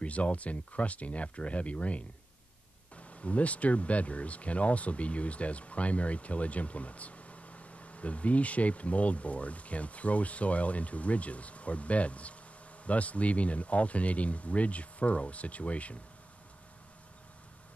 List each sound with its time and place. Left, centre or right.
0.0 s speech: left